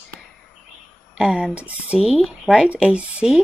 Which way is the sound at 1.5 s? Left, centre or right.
Right.